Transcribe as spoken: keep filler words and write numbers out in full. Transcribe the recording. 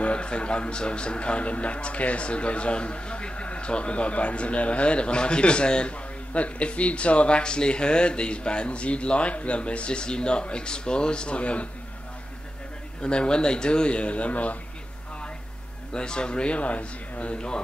Work think I'm sort of some kind of nutcase who goes on talking about bands I've never heard of, and I keep saying, look, if you'd sort of actually heard these bands, you'd like them, it's just you're not exposed to them. And then when they do hear them, or they sort of realise. Yeah, no,